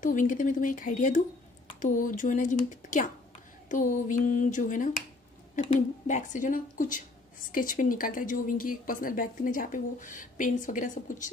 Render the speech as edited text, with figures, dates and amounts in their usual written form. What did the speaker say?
तो विंग कहते मैं तुम्हें एक आइडिया दूँ। तो जो है ना जिम क्या, तो विंग जो है ना अपने बैग से जो ना कुछ स्केच पेन निकालता है, जो विंग की एक पर्सनल बैग थी ना जहाँ पे वो पेन्स वगैरह सब कुछ।